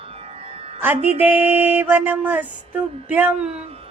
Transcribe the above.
अधिदेव नमस्तुभ्यं.